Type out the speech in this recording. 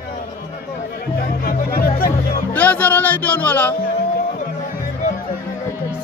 2-0 lay doon wala.